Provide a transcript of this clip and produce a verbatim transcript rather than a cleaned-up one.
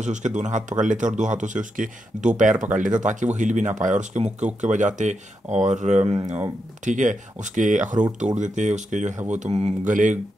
से उसके दोनों हाथ पकड़ लेते और दो हाथों से उसके दो पैर पकड़ लेते ताकि वो हिल भी ना पाए, और उसके मुक्के उक्के बजाते और ठीक है उसके अखरोट तोड़ देते, उसके जो है वो तुम गले।